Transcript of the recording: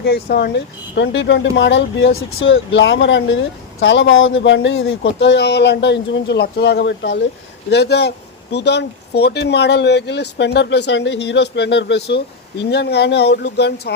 ఇస్తామండి. 2020 model BS6 glamour అండి. ఇది చాలా బాగుంది బండి. ఇది కొత్తది కావాలంటే ఇంచుమించు లక్ష దాకా పెట్టాలి. ఇదైతే 2014 model vehicle, Splendor plus అండి. Hero Splendor plus. Engine కానీ అవుట్లుక్ కానీ చాలా.